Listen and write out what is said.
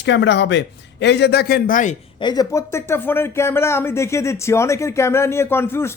Camera হবে। এই যে দেখেন ভাই, এই যে প্রত্যেকটা ফোনের ক্যামেরা আমি দেখিয়ে দিচ্ছি। অনেকের ক্যামেরা নিয়ে কনফিউজ।